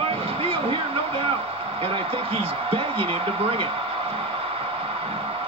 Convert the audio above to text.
Feel here, no doubt. And I think he's begging him to bring it.